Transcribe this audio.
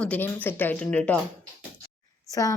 മുതിരയും സെറ്റായിട്ടുണ്ട് കേട്ടോ.